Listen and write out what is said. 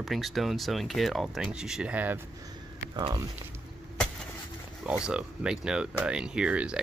Sharpening stone, sewing kit, all things you should have. Also, make note, in here is